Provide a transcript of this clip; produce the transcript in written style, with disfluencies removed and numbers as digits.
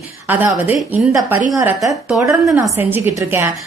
அதாவது இந்த பரிகாரத்தை தொடர்ந்து நான் செஞ்சுக்கிட்டு இருக்கேன்.